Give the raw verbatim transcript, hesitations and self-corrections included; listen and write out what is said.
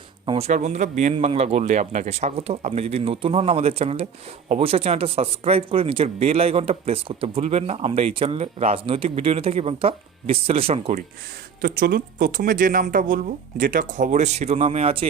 নমস্কার বন্ধুরা, বিএন বাংলা গোল্ডে আপনাকে স্বাগত। আপনি যদি নতুন হন আমাদের চ্যানেলে, অবশ্যই চ্যানেলটা সাবস্ক্রাইব করে নিচের বেল আইকনটা প্রেস করতে ভুলবেন না। আমরা এই চ্যানেলে রাজনৈতিক ভিডিও নিয়ে থাকি এবং তা বিশ্লেষণ করি। তো চলুন, প্রথমে যে নামটা বলবো, যেটা খবরের শিরোনামে আছে।